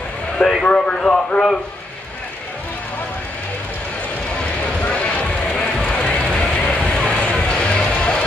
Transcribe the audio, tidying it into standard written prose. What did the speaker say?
Big rubbers off-road.